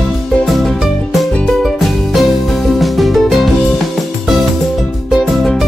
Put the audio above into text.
(no speech)